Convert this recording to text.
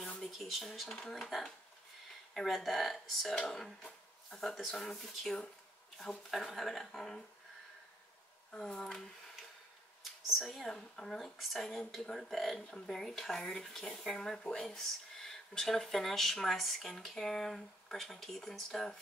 On vacation or something like that. I read that, so I thought this one would be cute. I hope I don't have it at home. So yeah, I'm really excited to go to bed. I'm very tired if you can't hear my voice. I'm just gonna finish my skincare, brush my teeth and stuff.